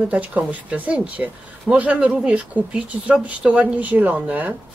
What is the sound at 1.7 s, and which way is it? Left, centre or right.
Speech, right.